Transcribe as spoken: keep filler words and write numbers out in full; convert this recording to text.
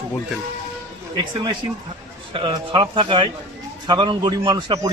বলতেন। X ray machine খারাপ থাকায় সাধারণ গরিব মানুষরা।